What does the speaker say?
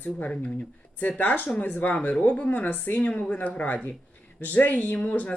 Цю гарнюню. Це та, що ми з вами робимо на синьому винограді. Вже її можна.